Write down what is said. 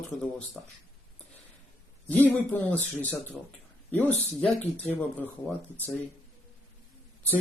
Трудового стажу. Їй виповнилось 60 років. І ось як їй треба обрахувати цей.